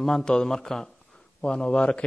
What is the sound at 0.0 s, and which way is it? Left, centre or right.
A man's voice, centre.